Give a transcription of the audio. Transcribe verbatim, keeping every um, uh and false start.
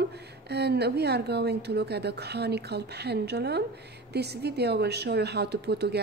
And we are going to look at the conical pendulum. This video will show you how to put together.